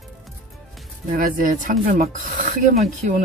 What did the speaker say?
내가 이제 창들 막 크게만 키우는.